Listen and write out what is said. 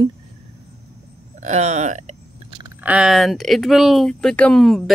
And it will become